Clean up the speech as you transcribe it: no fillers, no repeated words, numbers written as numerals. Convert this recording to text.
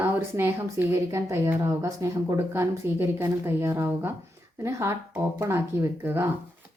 ആ ഒരു സ്നേഹം സ്വീകരിക്കാൻ തയ്യാറാവുക, സ്നേഹം കൊടുക്കാനും സ്വീകരിക്കാനും തയ്യാറാവുക. അതിന് ഹാർട്ട് ഓപ്പൺ ആക്കി വെക്കുക.